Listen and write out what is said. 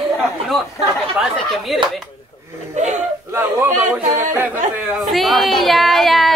No, lo que pasa es que mire, ve. La bomba, voy a Sí, ya.